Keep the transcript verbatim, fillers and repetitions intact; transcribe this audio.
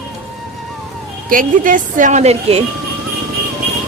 Cake দিতে এসছে আমাদেরকে।